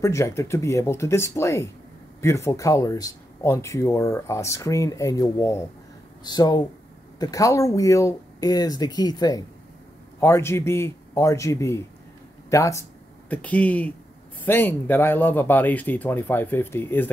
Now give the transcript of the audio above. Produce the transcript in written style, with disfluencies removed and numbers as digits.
Projector to be able to display beautiful colors onto your screen and your wall. So the color wheel is the key thing. RGB, RGB. That's the key thing that I love about HD2550 is the